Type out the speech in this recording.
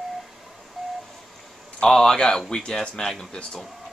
Oh, I got a weak-ass Magnum pistol.